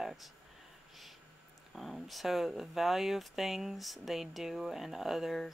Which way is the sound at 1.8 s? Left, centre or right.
Centre.